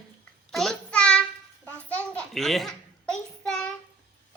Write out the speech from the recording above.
तुला पैसा. ए. पैसा.